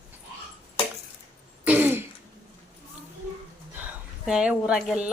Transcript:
ಊರಾಗೆಲ್ಲ.